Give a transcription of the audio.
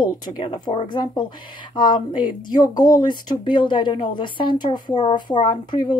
Together. For example, your goal is to build, I don't know, the center for unprivileged.